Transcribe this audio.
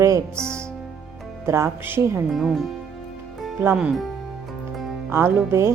Grapes, ದ್ರಾಕ್ಷಿ ಹಣ್ಣು. Plum, ಆಲುಬೆ.